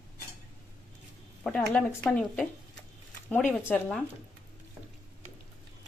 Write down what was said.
போட்டு நல்லா மிக்ஸ் பண்ணி விட்டு மூடி வச்சிடலாம்.